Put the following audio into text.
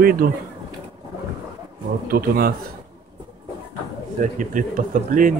Выйду. Вот тут у нас всякие приспособления.